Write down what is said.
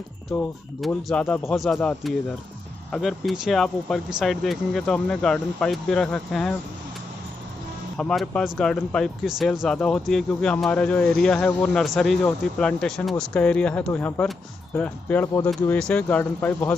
तो धूल ज़्यादा, बहुत ज़्यादा आती है इधर। अगर पीछे आप ऊपर की साइड देखेंगे तो हमने गार्डन पाइप भी रख रखे हैं। हमारे पास गार्डन पाइप की सेल ज़्यादा होती है क्योंकि हमारा जो एरिया है वो नर्सरी जो होती है प्लांटेशन उसका एरिया है, तो यहाँ पर पेड़ पौधों की वजह से गार्डन पाइप बहुत।